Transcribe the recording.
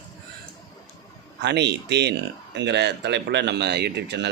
Honey தேன்ங்கிற தலைப்பில் நம்ம YouTube channel.